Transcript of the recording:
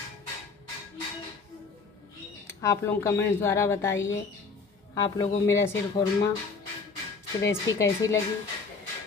आप लोग कमेंट्स द्वारा बताइए आप लोगों को मेरा शीर खुरमा की रेसिपी कैसी लगी।